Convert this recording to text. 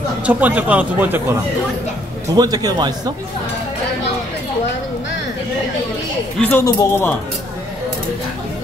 첫 번째 거랑 두 번째 거랑. 두 번째 게 더 맛있어? 좋아하는구만. 이선우 먹어봐.